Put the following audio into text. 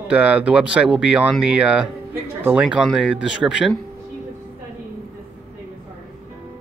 The website will be on the link on the description.